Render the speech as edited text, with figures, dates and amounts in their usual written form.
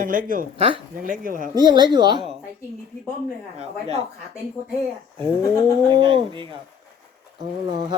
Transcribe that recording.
ยังเล็กอยู่ ฮะ ยังเล็กอยู่ครับ นี่ยังเล็กอยู่เหรอ ครับผม ไซส์จริงนี่พี่เบิ้มเลยค่ะ ครับ เอาไว้ต่อขาเต้นโคตรเท่อะ โอ้ ยังใหญ่กว่านี้ครับ เอาเหรอครับ